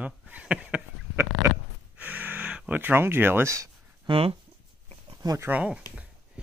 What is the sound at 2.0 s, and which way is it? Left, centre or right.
Gasp, right.